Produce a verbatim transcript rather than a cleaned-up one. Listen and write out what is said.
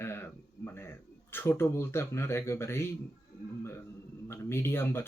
মানে ছোট বলতে আপনার একেবারেই মানে মিডিয়াম বা।